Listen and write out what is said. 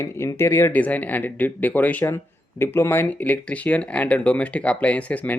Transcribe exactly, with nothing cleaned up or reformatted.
Interior Design and De Decoration, Diploma in Electrician and Domestic Appliances.